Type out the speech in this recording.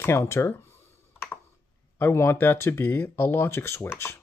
counter, I want that to be a logic switch.